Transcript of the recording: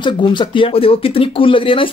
से घूम सकती है। और देखो कितनी कूल लग रही है ना।